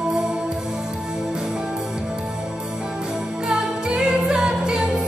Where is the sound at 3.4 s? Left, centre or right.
Centre.